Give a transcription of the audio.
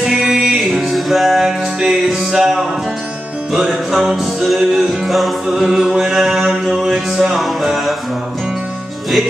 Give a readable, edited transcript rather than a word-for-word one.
Few years if I could spare the salt, but it don't deserve the comfort when I know it's all my fault. So.